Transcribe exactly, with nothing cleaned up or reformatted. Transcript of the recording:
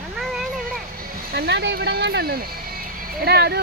അണ്ണാ, ദേ ഇവിടെ കണ്ടുണ്ടെന്ന്. എടാ, അത്.